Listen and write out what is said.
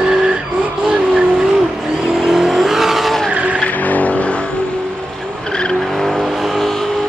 (no speech)